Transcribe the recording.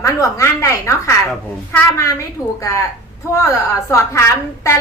มาร่วมงานได้เนาะค่ะ ครับผม ถ้ามาไม่ถูกก็โทรสอบถามแต่